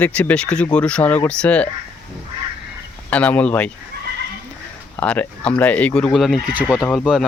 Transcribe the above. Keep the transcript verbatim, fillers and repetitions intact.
দেখছি বেশ কিছু গরু সংগ্রহ করছে এনামুল ভাই, আর আমরা এই গরুগুলো নিয়ে কিছু কথা বলবো।